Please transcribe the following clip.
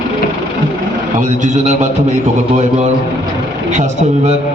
আমাদের যোজনার মাধ্যমে এই প্রকল্প এবং স্বাস্থ্য বিভাগ।